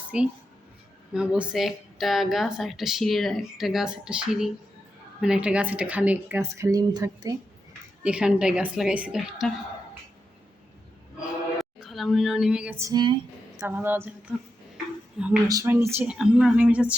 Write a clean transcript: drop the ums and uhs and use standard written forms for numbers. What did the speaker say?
মা বলছে একটা গাছ আর একটা সিঁড়ির, একটা গাছ একটা সিঁড়ি, মানে একটা গাছ একটা খালি গাছ খালি থাকতে। এখানটায় গাছ লাগাইছি একটা। খালামণিরাও নেমে গেছে, তালা দেওয়া যেহেতু। আমরা সবাই নিচে, আমরা নেমে যাচ্ছি।